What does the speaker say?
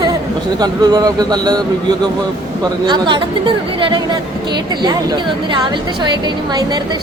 പക്ഷെ ഇത് കണ്ടിട്ട് ഒരുപാട് ആൾക്കാർ നല്ല റിവ്യൂ ഒക്കെ പറഞ്ഞ്. ആ പടത്തിന്റെ റിവ്യൂ ഞാൻ അങ്ങനെ കേട്ടില്ല. എനിക്ക് തോന്നുന്നു രാവിലത്തെ ഷോയെ കഴിഞ്ഞ് വൈകുന്നേരത്തെ.